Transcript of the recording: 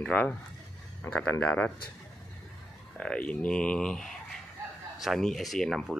Jenderal Angkatan Darat. Ini Sany SI60.